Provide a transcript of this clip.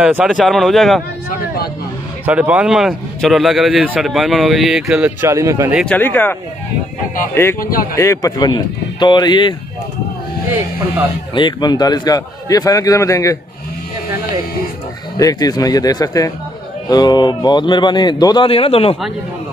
4.5 मन हो जाएगा? 5.5 मन। 5.5 मन। चलो अल्लाह करे जी 5.5 मन हो गया। ये 1.40 में फाइनल। 1.40 का 1.55। तो और ये 1.45। 1.45 का। ये फाइनल कितने में देंगे? 1.30 में। ये देख सकते हैं। तो बहुत मेहरबानी। दो दांत ही है ना दोनों? हाँ जी।